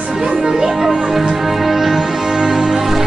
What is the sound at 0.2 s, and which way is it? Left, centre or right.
Music, centre.